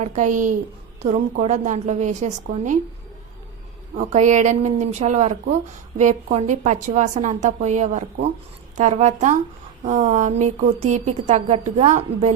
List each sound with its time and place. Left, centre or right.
0.0 s a woman's voice: right
3.9 s speech: right